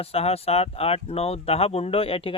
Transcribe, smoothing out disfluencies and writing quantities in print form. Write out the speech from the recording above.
6, 7, 8, 9, 10 बोंड या ठिकाणी.